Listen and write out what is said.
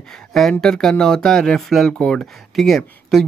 Enter करना होता है रेफरल कोड, ठीक है। तो।